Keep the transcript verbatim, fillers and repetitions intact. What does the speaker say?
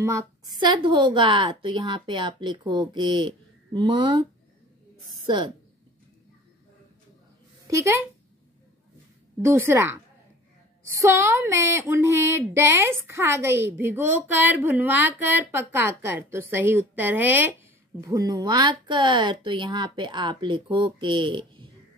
मकसद होगा। तो यहाँ पे आप लिखोगे मकसद। ठीक है। दूसरा, सौ में उन्हें डैश खा गई, भिगोकर, भुनवाकर, पकाकर। तो सही उत्तर है भुनवाकर। तो यहाँ पे आप लिखोगे।